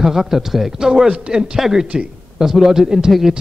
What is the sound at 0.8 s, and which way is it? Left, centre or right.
A man's voice, centre.